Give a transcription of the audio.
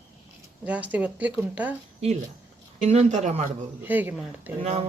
ಜಾಸ್ತಿ ಒತ್ತಲಿಕ್ಕುಂಟಾ? ಇಲ್ಲ, ಇನ್ನೊಂದು ಥರ ಮಾಡ್ಬೋದು. ಹೇಗೆ ಮಾಡ್ತೀವಿ? ನಾವು?